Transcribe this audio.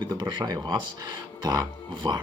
Відображає вас та ваш.